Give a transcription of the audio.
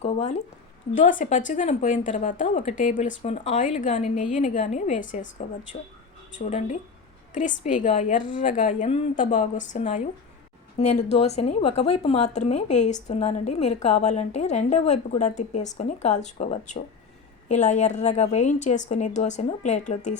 కోవాలి. దోశ పచ్చిదనం పోయిన తర్వాత 1 table spoon oil కానీ నెయ్యిని కానీ వేసేసుకోవచ్చు. చూడండి, క్రిస్పీగా ఎర్రగా ఎంత బాగొస్తున్నాయో. నేను దోశని ఒకవైపు మాత్రమే వేయిస్తున్నానండి. మీరు కావాలంటే రెండో వైపు కూడా తిప్పేసుకొని కాల్చుకోవచ్చు. ఇలా ఎర్రగా వేయించేసుకుని దోశను ప్లేట్లో తీసి.